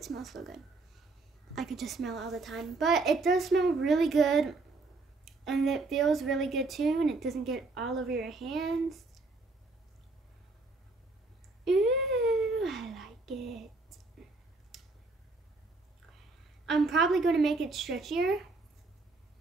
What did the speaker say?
It smells so good. I could just smell it all the time. But it does smell really good. And it feels really good too. And it doesn't get all over your hands. Ooh, I like it. I'm probably going to make it stretchier.